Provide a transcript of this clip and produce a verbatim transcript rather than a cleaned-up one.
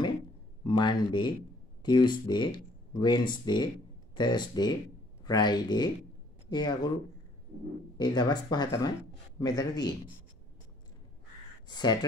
Monday, Tuesday, Wednesday, Thursday, Friday ඒ අකුරු ඒ දවස් පහ තමයි මෙතන තියෙන්නේ.